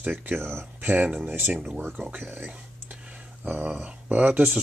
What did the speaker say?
pen, and they seem to work okay. But this is